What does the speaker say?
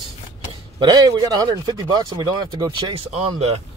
But hey, we got 150 bucks and we don't have to go chase on the